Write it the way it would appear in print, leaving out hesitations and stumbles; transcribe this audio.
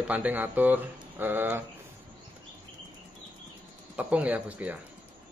Pandai ngatur tepung ya bosku ya.